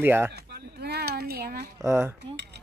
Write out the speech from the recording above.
Niam.